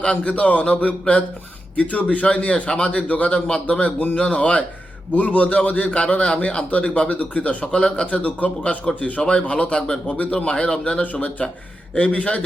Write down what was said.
অনাকাঙ্ক্ষিত অনভিপ্রেত কিছু বিষয় নিয়ে সামাজিক যোগাযোগ মাধ্যমে গুঞ্জন হওয়ায় ভুল বোঝাবুঝির কারণে আমি আন্তরিকভাবে দুঃখিত। সকলের কাছে দুঃখ প্রকাশ করছি। সবাই ভালো থাকবেন। পবিত্র মাহে রমজানের শুভেচ্ছা। এই বিষয়ে।